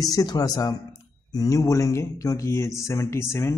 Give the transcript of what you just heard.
इससे थोड़ा सा न्यू बोलेंगे क्योंकि ये 77।